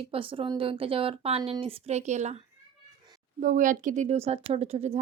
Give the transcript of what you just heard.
पसरवून देऊन त्याच्यावर पाण्याने स्प्रे केला. बघूयात किती दिवसात छोटे छोटे.